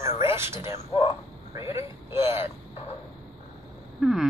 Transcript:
Arrested him. What? Really? Yeah.